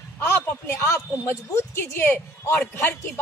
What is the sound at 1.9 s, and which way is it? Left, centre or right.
A man's voice, left.